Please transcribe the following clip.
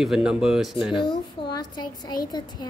Even numbers này nào. 2, 4, 6, 8, 10.